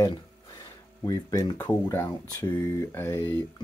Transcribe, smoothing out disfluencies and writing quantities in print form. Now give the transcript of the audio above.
We've been called out to a